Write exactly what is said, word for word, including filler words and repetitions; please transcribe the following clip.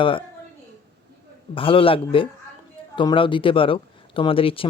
ভালো লাগবে, তোমরাও দিতে পারো তোমাদের ইচ্ছে।